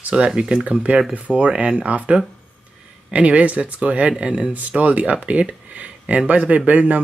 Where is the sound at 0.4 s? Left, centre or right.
Right.